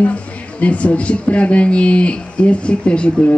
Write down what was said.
Dnes jsou připraveni jezdci, kteří budou.